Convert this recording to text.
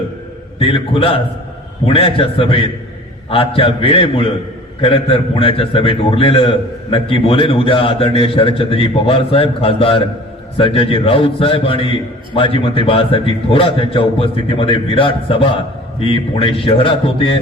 दिलखुलास पुण्याच्या सभेत आजच्या वेळेमुळं खरं तर पुण्याच्या सभेत उरलेलं नक्की बोलेन. उद्या आदरणीय शरदचंद्रजी पवार साहेब, खासदार संजयजी राऊत साहेब आणि माजी मंत्री बाळासाहेबजी थोरात यांच्या उपस्थितीमध्ये विराट सभा ही पुणे शहरात होते.